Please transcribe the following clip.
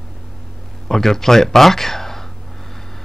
I'm going to play it back.